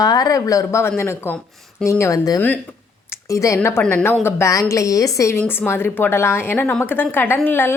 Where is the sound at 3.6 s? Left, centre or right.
Left.